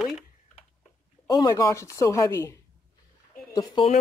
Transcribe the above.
Oh my gosh, it's so heavy. The phone